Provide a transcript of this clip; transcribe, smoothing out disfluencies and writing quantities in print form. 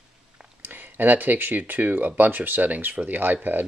And that takes you to a bunch of settings for the iPad.